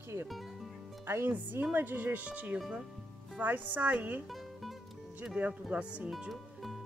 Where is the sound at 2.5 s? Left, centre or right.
Centre.